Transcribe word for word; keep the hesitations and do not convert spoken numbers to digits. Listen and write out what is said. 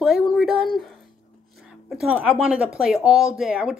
Play when we're done. I wanted to play all day. I would.